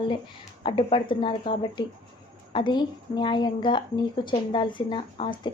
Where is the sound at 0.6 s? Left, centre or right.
Left.